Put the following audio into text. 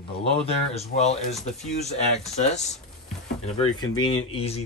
Below there, as well as the fuse access, and a very convenient, easy.